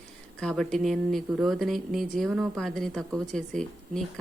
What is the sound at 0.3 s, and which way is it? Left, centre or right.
Speech, centre.